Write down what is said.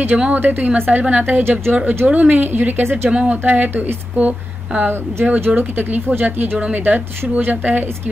जमा होता है तो ये मसाइल बनाता है। जब जोड़ों में यूरिक एसिड जमा होता है तो इसको जो है वो जोड़ों की तकलीफ हो जाती है, जोड़ों में दर्द शुरू हो जाता है। इसकी।